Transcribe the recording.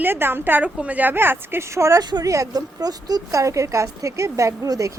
দামটা আরো কমে যাবে। আজকে সরাসরি একদম প্রস্তুতকারকের কাছ থেকে ব্যাগগুলো দেখি।